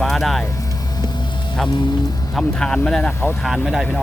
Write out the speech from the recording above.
ฟ้าได้ ทำทานไม่ได้นะเผาถ่านไม่ได้พี่น้อง